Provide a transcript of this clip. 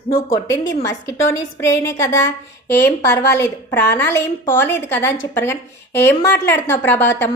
నువ్వు కొట్టింది మస్కిటోని స్ప్రేనే కదా, ఏం పర్వాలేదు, ప్రాణాలు ఏం పోలేదు కదా అని చెప్పాను. కానీ ఏం మాట్లాడుతున్నావు ప్రభావతమ్మ?